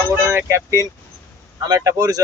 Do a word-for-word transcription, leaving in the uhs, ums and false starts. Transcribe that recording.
সংগঠনের ক্যাপ্টেন, আমার একটা পরিচয়।